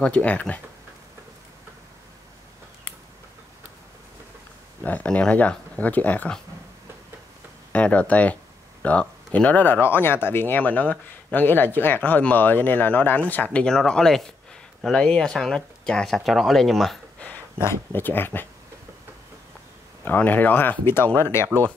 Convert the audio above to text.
Có chữ ạc này. Đấy, anh em thấy chưa? Có chữ ạc không? ART. Đó, thì nó rất là rõ nha, tại vì nghe mình nó nghĩ là chữ ạc nó hơi mờ cho nên là nó đánh sạch đi cho nó rõ lên. Nó lấy xăng nó chà sạch cho rõ lên, nhưng mà đây, đây chữ ạc này. Đó, này thấy rõ ha, bi tông rất là đẹp luôn.